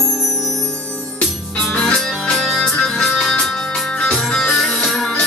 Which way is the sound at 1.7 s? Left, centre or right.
Centre.